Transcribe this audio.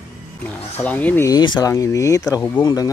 Nah, selang ini terhubung dengan